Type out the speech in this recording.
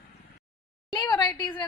Chilli വെറൈറ്റീസിനെ.